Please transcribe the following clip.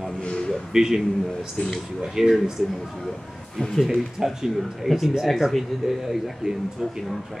You got vision stimulus, you got hearing stimulus, you got even touching and taste. Touching the aircraft engine. Yeah, exactly, and talking and interacting.